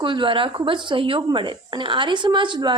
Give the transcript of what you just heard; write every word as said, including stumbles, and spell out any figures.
School દ્વારા ખૂબ જ સહયોગ મળેલ અને આર્ય સમાજ દ્વારા.